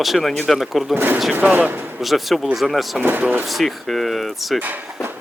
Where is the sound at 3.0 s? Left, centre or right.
Right.